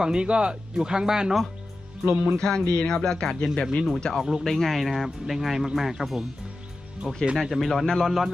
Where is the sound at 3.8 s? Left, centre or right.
Centre.